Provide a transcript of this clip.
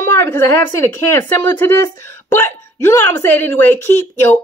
Walmart because I have seen a can similar to this, but you know I'm gonna say it anyway. Keep your